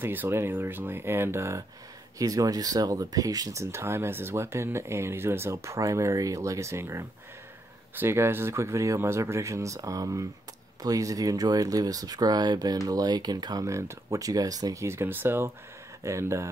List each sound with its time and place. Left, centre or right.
0.0 s speech: right
2.1 s speech: right
13.7 s speech: right
16.0 s speech: right